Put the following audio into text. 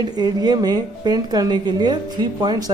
Area में paint करने के लिए 3.